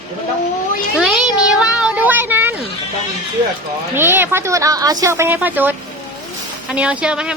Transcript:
โอ้ย เฮ้ย มีว่าวด้วยนั่น ต้องมีเชือกก่อน นี่พ่อจูดเอาเชือกไปให้พ่อจูด อันนี้เอาเชือกมาให้